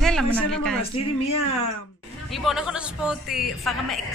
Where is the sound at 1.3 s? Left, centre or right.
Left.